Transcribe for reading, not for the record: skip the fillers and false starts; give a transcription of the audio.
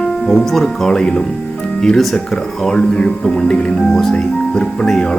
ஒவ்வொரு காலையிலும் இரு சக்கர ஆள் இழுப்பு வண்டிகளின் ஓசை, விற்பனையாளர்.